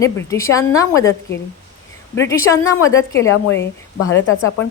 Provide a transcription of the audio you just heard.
ब्रिटिशांना मदत केली. ब्रिटिशांना मदत केल्यामुळे भारताचा पण.